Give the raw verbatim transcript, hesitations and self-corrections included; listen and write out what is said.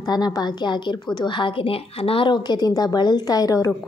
ಸಂತಾನ ಭಾಗ್ಯ ಆಗಿರ್ಬೋದು, ಹಾಗೆಯೇ ಅನಾರೋಗ್ಯದಿಂದ ಬಳಲ್ತಾ ಇರೋರು.